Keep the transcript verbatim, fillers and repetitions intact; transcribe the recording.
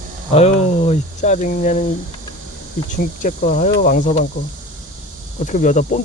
아유, 이 짜증나는 이, 이 중국제 거, 아유, 왕서방 거. 어떻게 여기다 본.